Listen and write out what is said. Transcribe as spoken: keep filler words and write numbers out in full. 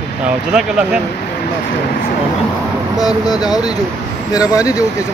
او جزاک الله خیر. الله خیر. ما وروڼه د اوري جو مهرباني دې وکړي.